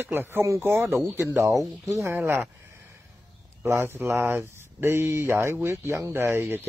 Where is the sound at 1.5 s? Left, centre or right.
Right.